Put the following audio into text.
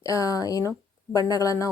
ಏನು ಬಣ್ಣಗಳನ್ನು.